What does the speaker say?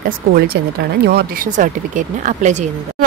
സ്കൂളിൽ ചെന്നിട്ടാണ് no objection സർട്ടിഫിക്കറ്റിന് apply ചെയ്യുന്നത്.